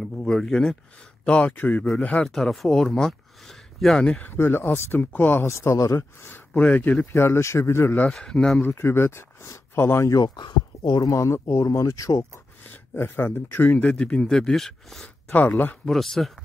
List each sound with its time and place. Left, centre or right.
0.0 s speech: centre
1.2 s speech: centre
2.2 s speech: centre
4.2 s speech: left
5.5 s speech: left
6.5 s speech: left
7.1 s speech: left
8.1 s speech: centre
8.6 s speech: left
10.2 s speech: left
11.1 s speech: left
12.9 s speech: left; by 15.0 s centre
15.3 s speech: left
15.8 s speech: centre